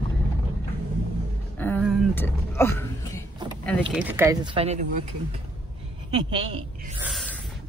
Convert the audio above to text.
And oh, okay. And the gate, guys, is finally working.